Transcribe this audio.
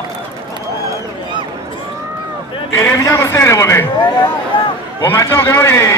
Ere buya gose ere bobe? Bomachoge oye!